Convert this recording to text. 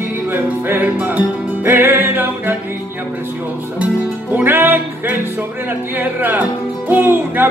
Enferma, era una niña preciosa, un ángel sobre la tierra, una.